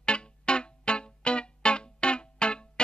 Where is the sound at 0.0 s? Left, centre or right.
Left.